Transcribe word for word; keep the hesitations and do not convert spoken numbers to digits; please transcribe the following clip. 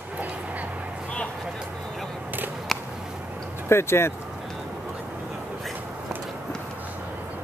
Pitch, Anthony.